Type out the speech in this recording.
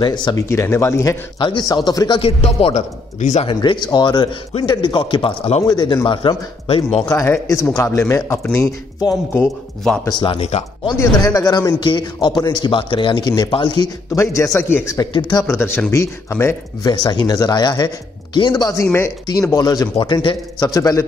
सभी की रहने वाली हैं। हालांकि साउथ अफ्रीका के टॉप ऑर्डर रीजा हेंड्रिक्स और Quinton de Kock के पास अलॉन्ग विद एडन मार्करम भाई मौका है इस मुकाबले में अपनी फॉर्म को वापस लाने का। On the other hand अगर हम इनके ओपोनेंट्स की बात करें यानी कि नेपाल की, तो भाई जैसा कि एक्सपेक्टेड था प्रदर्शन भी हमें वैसा ही नजर आया है। गेंदबाजी में तीन बॉलर्स इंपॉर्टेंट है। सबसे पहले